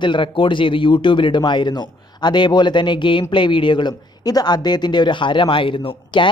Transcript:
Record ചെയ്ത് യൂട്യൂബിലിടുമായിരുന്നു. അതേപോലെ തന്നെ ഗെയിം പ്ലേ വീഡിയോകളും. ഇത് അദ്ദേഹത്തിന്റെ ഒരു ഹരമായിരുന്നു.